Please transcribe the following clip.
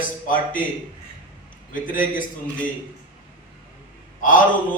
Party వ్యతిరేకిస్తుంది. 6.